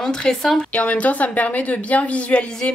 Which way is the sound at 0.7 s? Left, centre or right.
Left.